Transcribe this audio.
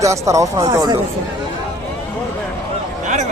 చేస్తారు అవసరం అయితే వాళ్ళు.